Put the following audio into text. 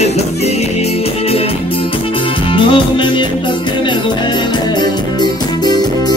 Así. No me mientas que me duele.